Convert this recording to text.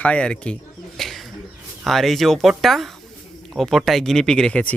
খায় আর কি। আর এই যে ওপরটায় গিনিপিগ রেখেছি।